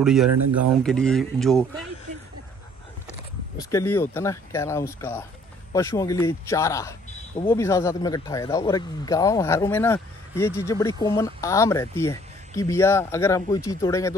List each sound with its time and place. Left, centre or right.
0.0 s speech: centre
0.3 s speech: right
0.8 s speech: centre
3.5 s speech: centre